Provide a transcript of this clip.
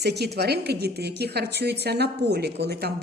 Це ті тваринки, діти, які харчуються на полі, коли там.